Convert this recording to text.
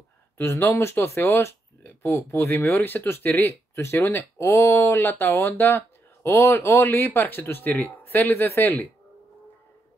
Τους νόμους του Θεός που δημιούργησε τους τηρούν όλα τα όντα, όλη η ύπαρξη τους τηρεί, θέλει δεν θέλει.